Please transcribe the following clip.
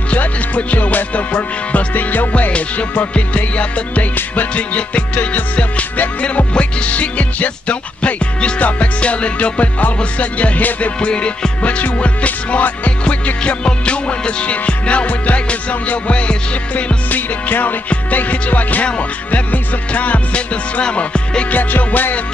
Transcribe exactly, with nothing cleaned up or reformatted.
Judges put your ass to work, busting your ass. You're working day after day, but then you think to yourself, that minimum wage shit, it just don't pay. You stop back selling dope and all of a sudden you're heavy with it. But you weren't think smart and quick, you kept on doing the shit. Now indictments on your ass, you finna see the county. They hit you like hammer, that means sometimes in the slammer. It got your ass.